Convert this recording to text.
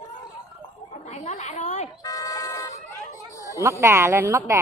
Mất đà lên, mất đà.